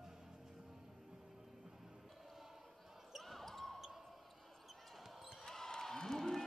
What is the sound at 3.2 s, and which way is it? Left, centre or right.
Basketball bounce, centre.